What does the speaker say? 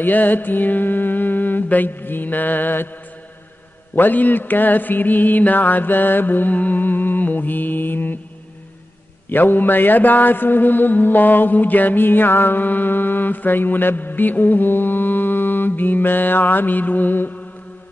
آيات بينات وللكافرين عذاب مهين. يوم يبعثهم الله جميعا فينبئهم بما عملوا.